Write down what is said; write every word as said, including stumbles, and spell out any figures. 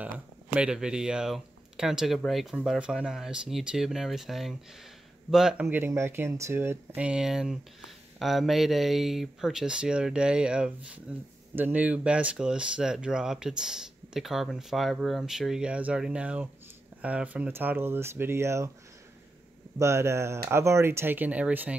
Uh, made a video, kind of took a break from butterfly knives and YouTube and everything, but I'm getting back into it, and I made a purchase the other day of the new Basilisk that dropped. It's the carbon fiber. I'm sure you guys already know uh, from the title of this video, but uh, I've already taken everything.